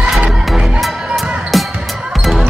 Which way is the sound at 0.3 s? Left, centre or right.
Centre.